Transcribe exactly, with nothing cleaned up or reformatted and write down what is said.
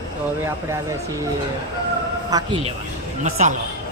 તો હવે આપણે આવ્યા છીએ ફાકી લેવા મસાલો.